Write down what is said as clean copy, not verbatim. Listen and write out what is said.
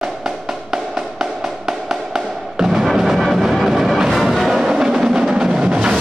(no speech)